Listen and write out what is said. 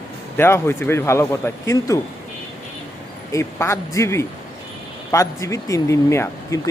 দেওয়া হয়েছে, বেশ ভালো কথা। কিন্তু এই 5 জিবি 3 দিন মেয়াদ, কিন্তু।